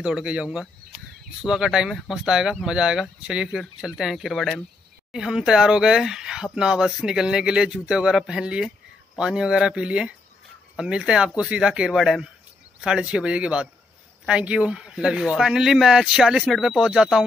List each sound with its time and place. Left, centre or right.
0.0 s speech: centre
5.1 s speech: centre